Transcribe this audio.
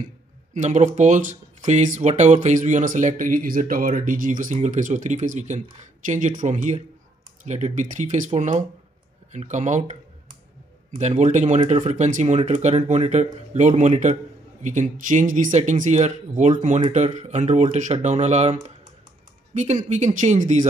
Number of poles, phase, whatever phase we want to select, is it our DG for single phase or three phase, we can change it from here. Let it be three phase for now and come out. Then voltage monitor, frequency monitor, current monitor, load monitor. We can change these settings here. Volt monitor, under voltage shutdown alarm. We can change these.